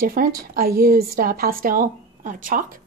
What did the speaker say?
Different. I used pastel chalk.